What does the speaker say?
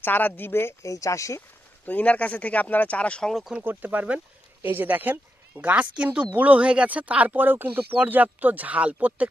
চারা দিবে এই চাষি। তো ইনার কাছে থেকে আপনারা চারা সংরক্ষণ করতে পারবেন। এই যে দেখেন গাছ কিন্তু বুড়ো হয়ে গেছে, তারপরেও কিন্তু পর্যাপ্ত ঝাল, প্রত্যেক।